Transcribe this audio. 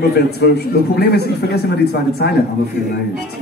Ungefähr 12 Stunden. Das Problem ist, ich vergesse immer die zweite Zeile, aber vielleicht.